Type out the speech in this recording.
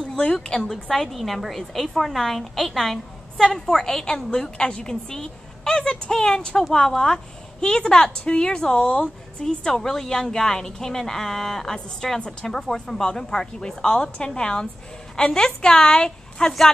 Luke, and Luke's ID number is 84989748. And Luke, as you can see, is a tan Chihuahua. He's about 2 years old, so he's still a really young guy. And he came in as a stray on September 4th from Baldwin Park. He weighs all of 10 pounds. And this guy has got